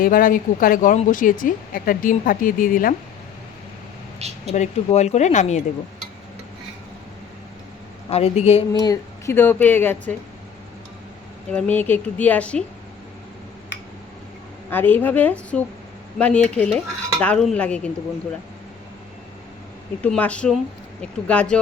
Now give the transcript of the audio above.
এবার আমি কুকারে গরম বসিয়েছি, একটা ডিম ফাটিয়ে দিয়ে দিলাম। এবার একটু বয়েল করে নামিয়ে দেব। আর এদিকে মেয়ের খিদেও পেয়ে গেছে, এবার মেয়েকে একটু দিয়ে আসি। আর এইভাবে স্যুপ বানিয়ে খেলে দারুণ লাগে কিন্তু বন্ধুরা। একটু মাশরুম, একটু গাজর।